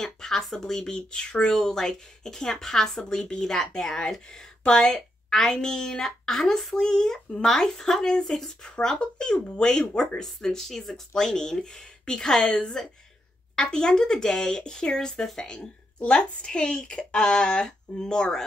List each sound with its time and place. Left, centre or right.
0.0 s a woman's voice: centre
9.0 s a woman's voice: left